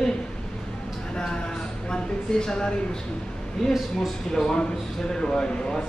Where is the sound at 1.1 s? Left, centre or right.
Left.